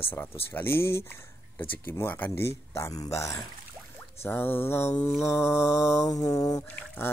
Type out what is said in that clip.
100 kali, rezekimu akan ditambah. Sallallahu.